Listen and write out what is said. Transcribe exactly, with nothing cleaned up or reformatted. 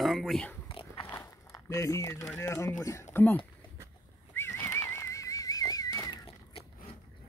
Hungry. There he is right there, hungry. Come on.